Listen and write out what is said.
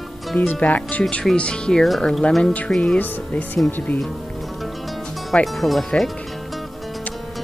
These back two trees here are lemon trees. They seem to be quite prolific.